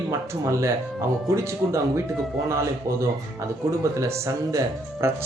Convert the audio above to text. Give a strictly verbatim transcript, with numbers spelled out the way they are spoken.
மட்டுமல்ல, அவங்க குடிச்சு கொண்டு அவங்க வீட்டுக்கு போனாலே போதும், அந்த குடும்பத்துல சண்டை, பிரச்சனை.